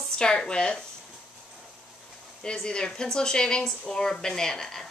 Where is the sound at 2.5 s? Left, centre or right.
Centre.